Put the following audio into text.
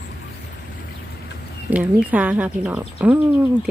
เนี่ยมีค่าค่ะพี่น้อง